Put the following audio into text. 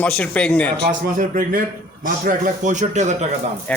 মাসের প্রেগনেন্ট। 5 মাসের প্রেগনেন্ট, মাত্র 1,65,000 টাকা দাম।